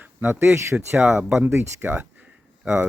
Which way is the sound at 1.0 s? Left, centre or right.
Centre.